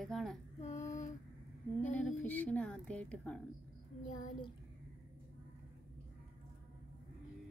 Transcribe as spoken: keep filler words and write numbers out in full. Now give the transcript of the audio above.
കാണാൻ ഇങ്ങനെ ഒരു ഫിഷിനെ ആദ്യമായിട്ട് കാണുന്നു. ഞാനും.